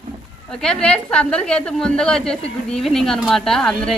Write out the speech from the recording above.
Okay friends, అందరికైతే ముందుగా వచ్చేసి good evening అనమాట. అందరూ.